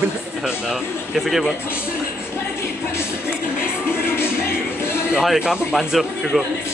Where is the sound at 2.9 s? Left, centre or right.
Left.